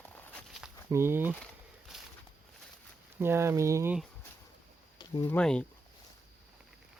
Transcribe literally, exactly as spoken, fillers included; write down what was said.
มี หญ้ามี กิ่งไม้